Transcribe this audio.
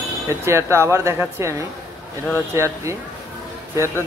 এই চেয়ারটা আবার দেখাচ্ছি আমি। এটা হলো চেয়ারটি। চেয়ারটা।